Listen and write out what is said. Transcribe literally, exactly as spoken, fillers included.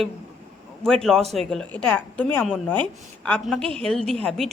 Weight loss হয়ে গেল, এটা একদমই এমন নয়। আপনাকে হেলদি হ্যাবিট।